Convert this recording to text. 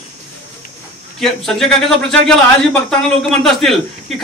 की संजय काकाचा प्रचार केला. आजही बघताना लोक म्हणत असतील की.